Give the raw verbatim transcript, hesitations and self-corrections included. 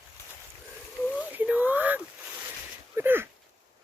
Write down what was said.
พี่น้อง คุณน่ะ